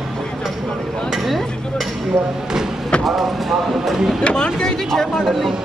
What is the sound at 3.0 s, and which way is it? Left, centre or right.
Speech, centre.